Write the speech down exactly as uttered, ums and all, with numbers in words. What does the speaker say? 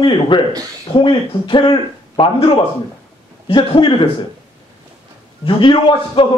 통일의회, 통일국회를 만들어봤습니다. 이제 통일이 됐어요. 육일오와 십사.